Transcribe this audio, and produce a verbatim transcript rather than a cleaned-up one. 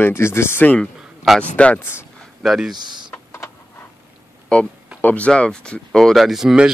Is the same as that that is ob- observed or that is measured.